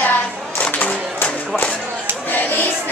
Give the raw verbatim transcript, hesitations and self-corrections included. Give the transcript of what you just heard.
Feliz.